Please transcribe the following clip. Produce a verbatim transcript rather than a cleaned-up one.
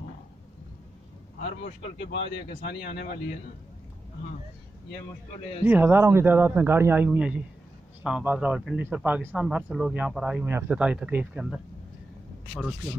हर मुश्किल के बाद एक आसानी आने वाली है ना। हाँ, ये मुश्किल है। जी, हज़ारों की तादाद में गाड़ियाँ आई हुई हैं जी, इस्लामाबाद, रावलपिंडी से, पाकिस्तान भर से लोग यहाँ पर आए हुए हैं इफ्तिताही तकरीब के अंदर और उसके।